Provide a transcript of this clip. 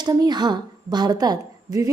अष्टमी हा भारतात विविध.